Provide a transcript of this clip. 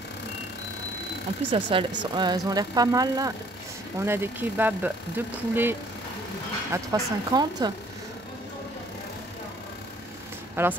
En plus, elles ont l'air pas mal. On a des kebabs de poulet à 3,50. Alors.